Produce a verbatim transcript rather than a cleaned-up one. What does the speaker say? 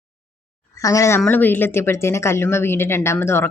അങ്ങനെ നമ്മൾ വീട്ടിലെത്തിയപ്പോഴത്തേന് കല്ലുമ്മ വീണ്ടും രണ്ടാമത് ഉറക്കം.